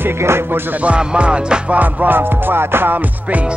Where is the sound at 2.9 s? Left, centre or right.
Right.